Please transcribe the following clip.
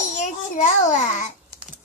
You're slow.